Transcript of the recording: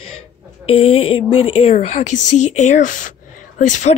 In mid-air. I can see air like spreading.